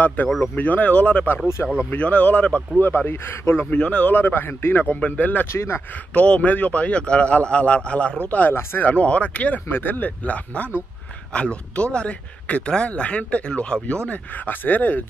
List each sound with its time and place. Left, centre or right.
0.0 s speech: left
3.1 s speech: left
3.7 s speech: left
4.3 s speech: left
5.0 s speech: left
5.5 s speech: left
6.1 s speech: left
9.7 s speech: left